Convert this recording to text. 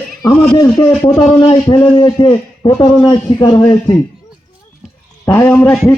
আমাদেরকে প্রতারণায় ফেলে দিয়েছে, প্রতারণার শিকার হয়েছি। তাই আমরা ঠিক।